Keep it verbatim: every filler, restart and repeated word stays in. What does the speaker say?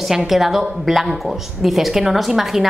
Se han quedado blancos. Dice, es que no nos imaginamos.